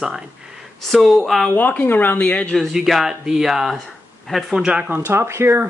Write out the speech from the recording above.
So walking around the edges, you got the headphone jack on top here.